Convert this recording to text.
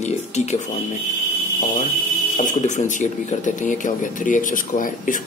लिए t के form में। और अब इसको डिफ्रेंशिएट भी कर देते हैं। ये क्या हो गया 3x square, इस।